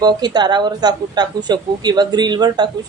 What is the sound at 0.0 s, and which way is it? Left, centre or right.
Speech, centre.